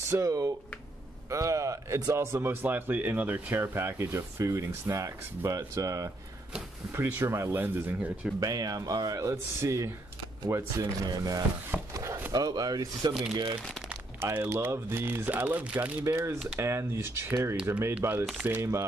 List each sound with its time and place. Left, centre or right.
0.1 s speech: right
2.3 s speech: right
6.9 s speech: right
8.4 s speech: right
10.8 s speech: right
11.9 s chopping: right
12.3 s speech: right
14.2 s speech: right
16.1 s speech: right
17.9 s speech: right